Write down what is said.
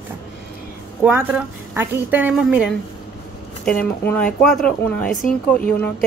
4. Aquí tenemos, miren, tenemos uno de 4, uno de 5 y uno de